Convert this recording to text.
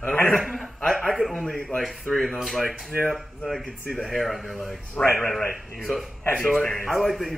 I don't know. I could only like three, and I was like, yeah, I could see the hair on your legs. Right. You had the experience. I like that you.